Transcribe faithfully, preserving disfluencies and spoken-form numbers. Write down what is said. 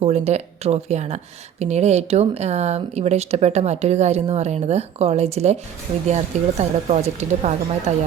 സ്കൂളിന്റെ ട്രോഫിയാണ്. പിന്നീട് ഏറ്റവും ഇവിടെ ഇഷ്ടപ്പെട്ട മറ്റൊരു കാര്യം എന്ന് പറയുന്നത് കോളേജിലെ വിദ്യാർത്ഥികൾ തങ്ങളുടെ പ്രോജക്റ്റിന്റെ ഭാഗമായി തയ്യാർ.